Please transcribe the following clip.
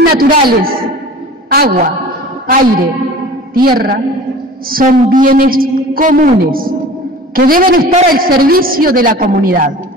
Naturales, agua, aire, tierra, son bienes comunes que deben estar al servicio de la comunidad.